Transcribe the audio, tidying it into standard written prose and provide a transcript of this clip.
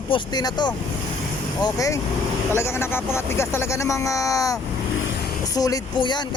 Poste na to. Okay? Talagang nakapakatigas talaga ng mga solid po yan.